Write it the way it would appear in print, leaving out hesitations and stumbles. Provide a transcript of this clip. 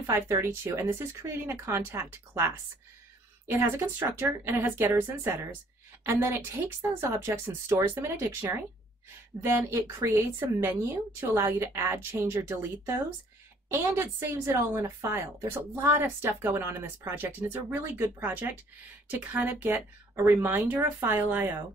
532, and this is creating a contact class. It has a constructor and it has getters and setters, and then it takes those objects and stores them in a dictionary. Then it creates a menu to allow you to add, change, or delete those, and it saves it all in a file. There's a lot of stuff going on in this project, and it's a really good project to kind of get a reminder of file I/O.